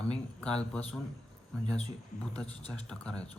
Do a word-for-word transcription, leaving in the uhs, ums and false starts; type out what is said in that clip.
आम्ही कालपासून म्हणजे अशी भूताची चेष्टा करायचो.